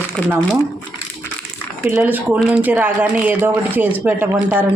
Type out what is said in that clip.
చేసుకుందాము. పిల్లలు స్కూల్ నుంచి రాగానే ఏదో ఒకటి చేసి పెట్టమంటారు.